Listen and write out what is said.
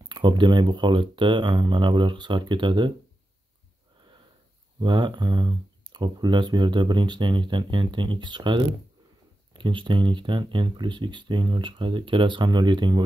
Xo'p, demak bu holatda mana bular qisqarib ketadi va xo'p, xullas bu yerda birinchi tenglikdan n teng x chiqadi. Ikkinchi tenglikdan n plus x teng 0 chiqadi. Ikkalasi ham 0 ga teng.